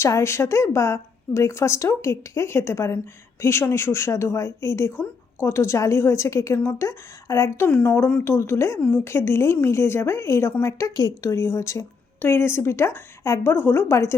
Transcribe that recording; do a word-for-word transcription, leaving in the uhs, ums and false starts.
চায়ের সাথে বা ব্রেকফাস্টেও কেকটিকে খেতে পারেন, ভীষণই সুস্বাদু হয়। এই দেখুন কত জালি হয়েছে কেকের মধ্যে, আর একদম নরম তুলতুলে, মুখে দিলেই মিলিয়ে যাবে এইরকম একটা কেক তৈরি হয়েছে। তো এই রেসিপিটা একবার হলেও বাড়িতে।